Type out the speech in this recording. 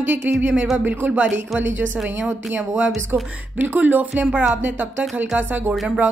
के करीब ये मेरे पास बिल्कुल बारीक वाली जो सेवइयाँ होती हैं वो है। अब इसको बिल्कुल लो फ्लेम पर आपने तब तक हल्का सा गोल्डन ब्राउन।